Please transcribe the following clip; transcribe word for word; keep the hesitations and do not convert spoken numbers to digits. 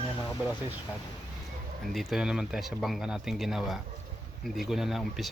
Yan mga kabaloses, at andito na naman tayo sa bangka natin ginawa. Hindi ko na naumpisa.